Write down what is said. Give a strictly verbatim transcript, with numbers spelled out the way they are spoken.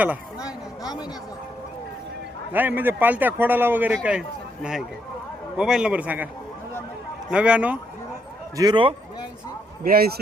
चला. नाही नाही, दहा महिन्याचा. नाही, म्हणजे पालत्या खोडाला वगैरे काय नाही का? मोबाईल नंबर सांगा. नव्याण्णव झिरो ब्याऐंशी. ब्याऐंशी.